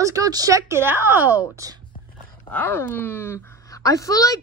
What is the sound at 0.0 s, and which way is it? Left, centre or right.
Speech, centre.